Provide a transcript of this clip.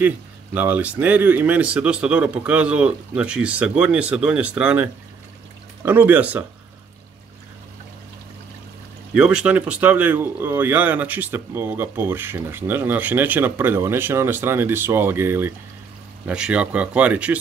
Na valisneriju i meni se dosta dobro pokazalo, znači sa gornje i sa donje strane Anubiasa. I obično oni postavljaju jaja na čiste površine, znači neće na prljavo, neće na one strane gdje su alge ili, znači ako je akvarij čist,